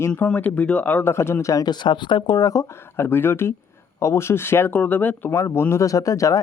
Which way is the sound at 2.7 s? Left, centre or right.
Left.